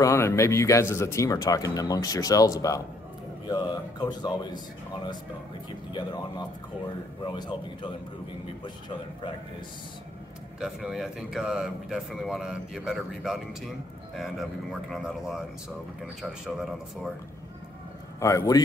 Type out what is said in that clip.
On, and maybe you guys as a team are talking amongst yourselves about? Coach is always on us about they keep it together on and off the court. We're always helping each other improving. We push each other in practice. Definitely. I think we definitely want to be a better rebounding team, and we've been working on that a lot, and so we're going to try to show that on the floor. All right, what do you